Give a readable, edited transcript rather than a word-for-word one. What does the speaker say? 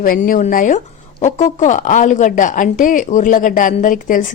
ఇవన్నీ ఉన్నాయో ఒక్కొక్క ఆలుగడ్డ అంటే ఉర్లగడ్డ అందరికీ తెలుసు.